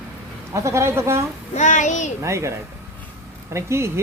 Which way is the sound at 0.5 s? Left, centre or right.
Right.